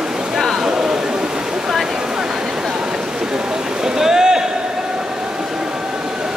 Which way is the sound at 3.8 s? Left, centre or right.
Centre.